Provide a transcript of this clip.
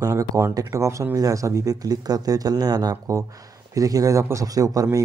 यहाँ पे कॉन्टैक्ट का ऑप्शन मिल जाएगा, सभी पे क्लिक करते हुए चलने जाना है आपको। फिर देखिए गाइस आपको सबसे ऊपर में।